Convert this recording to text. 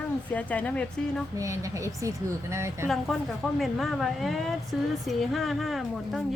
เสียใจนำ FC เนาะ แม่นอยากให้ FC ถือกันนะจ๊ะ ลางคนก็คอมเมนต์มาว่าแอดซื้อ455หมดตั้ง